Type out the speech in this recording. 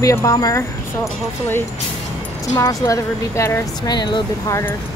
Be a bummer. So hopefully tomorrow's weather will be better. It's raining a little bit harder.